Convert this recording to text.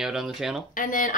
Out on the channel. And then